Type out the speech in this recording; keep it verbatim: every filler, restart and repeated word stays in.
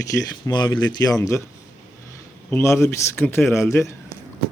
Mavi led yandı. Bunlarda bir sıkıntı herhalde.